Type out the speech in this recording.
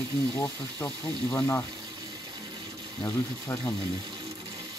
Gegen Rohrverstopfung über Nacht. Ja, so viel Zeit haben wir nicht.